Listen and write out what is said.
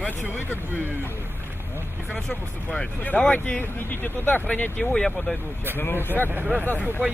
Иначе вы как бы нехорошо поступаете. Давайте идите туда, охраняйте его, я подойду сейчас. Как гражданскую.